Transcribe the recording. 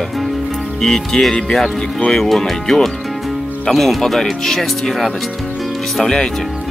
И те ребятки, кто его найдет, тому он подарит счастье и радость. Представляете?